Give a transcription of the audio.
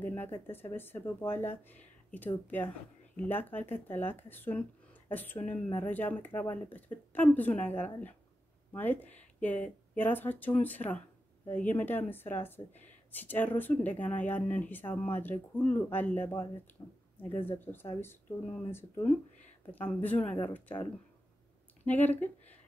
እና ከተሰበሰበ በኋላ ኢትዮጵያ ይላካል። ከተላከ እሱንም መረጃ መቅረብ አለበት። በጣም ብዙ ነገር አለ ማለት የራሳቸውን ስራ የመዳምን ስራ ሲጨርሱ እንደገና ያንን ሂሳብ ማድረግ ሁሉ አለ ማለት ነው። ገንዘብ ሰብሳቢ ስትሆኑ ምን ስትሆኑ በጣም ብዙ ነገሮች አሉ። ነገር ግን